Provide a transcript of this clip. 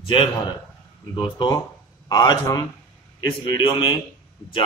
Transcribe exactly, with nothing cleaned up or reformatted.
जय भारत। दोस्तों, आज हम इस वीडियो में।